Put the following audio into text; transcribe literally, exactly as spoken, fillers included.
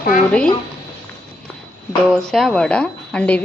Puri, dosa, vada and ఇవి.